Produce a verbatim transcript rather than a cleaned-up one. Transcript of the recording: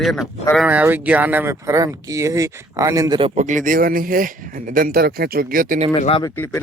એને ફરણ આવી ગયા, આને અમે ફરણ કીએ હી. આની અંદર પગલી દેવાની છે અને દંતર ખેંચવા ગયો તેને મેં લાંબી ક્લિપ.